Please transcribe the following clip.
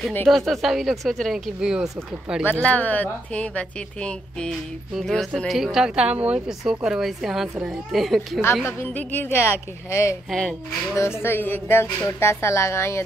दोस्तों सभी लोग सोच रहे हैं कि बेहोश होकर पड़ी, मतलब थी बची थी कि दोस्तों ठीक ठाक था। हम वहीं पे सो कर वैसे हंस रहे थे। क्योंकि आपका बिंदी गिर गया कि है दोस्तों एकदम छोटा सा लगाई है।